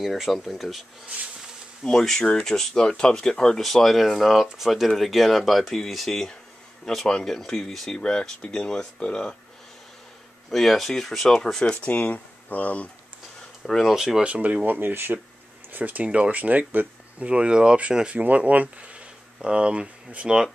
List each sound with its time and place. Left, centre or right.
0.0 s speech: centre
1.9 s speech: centre
7.2 s speech: centre
7.9 s speech: centre
10.5 s speech: centre
11.8 s speech: left
13.8 s speech: centre
14.2 s speech: right
15.7 s speech: right
18.1 s speech: right